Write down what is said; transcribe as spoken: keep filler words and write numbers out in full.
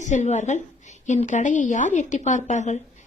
செல்வார்கள்? என் கடையை யார் எட்டி பார்ப்பார்கள்?